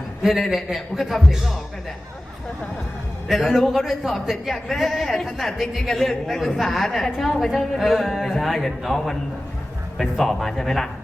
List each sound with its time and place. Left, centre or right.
0.3 s a woman's voice: centre
3.3 s a woman's voice: centre